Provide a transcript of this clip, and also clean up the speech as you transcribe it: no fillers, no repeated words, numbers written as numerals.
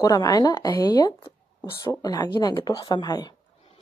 كرة معانا اهيت. بصوا العجينة تحفة معايا.